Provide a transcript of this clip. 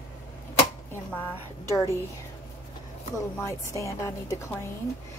In my dirty little nightstand I need to clean.